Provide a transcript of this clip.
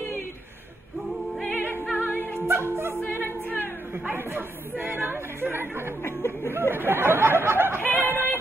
Late at night, I toss and I turn, I toss and I turn. And I